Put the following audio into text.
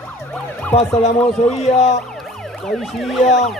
Pasa la motovía, la bicivía.